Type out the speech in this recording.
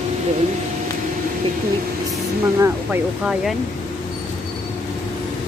Doon. Picnic, mga ukay-ukayan.